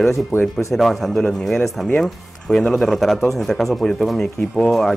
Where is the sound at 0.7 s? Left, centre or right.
Centre.